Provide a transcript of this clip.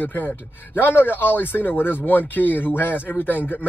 Good parenting. Y'all know y'all always seen it where there's one kid who has everything.